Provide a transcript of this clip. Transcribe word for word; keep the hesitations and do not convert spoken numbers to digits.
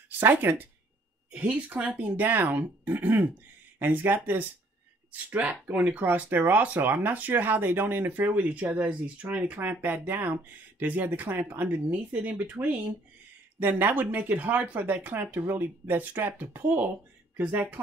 Second, he's clamping down and he's got this strap going across there also. I'm not sure how they don't interfere with each other as he's trying to clamp that down. Does he have the clamp underneath it in between? Then that would make it hard for that clamp to really, that strap to pull, because that clamp